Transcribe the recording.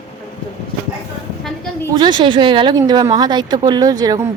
পুজো শেষ হয়ে গেল, কিন্তু এবার মহাদায়িত্ব পড়লো যেরকম।